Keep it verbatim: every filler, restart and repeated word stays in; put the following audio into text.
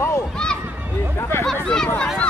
Vamos, cara.